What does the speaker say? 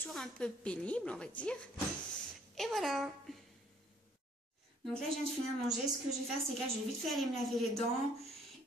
Toujours un peu pénible, on va dire. Et voilà. Donc là, je viens de finir de manger. Ce que je vais faire, c'est que là, je vais vite fait aller me laver les dents.